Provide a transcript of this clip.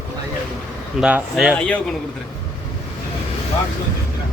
இந்த ஐயா. ஐயாவுக்கு ஒன்று கொடுத்துரு.